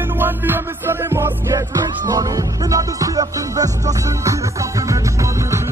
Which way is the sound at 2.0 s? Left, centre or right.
Right.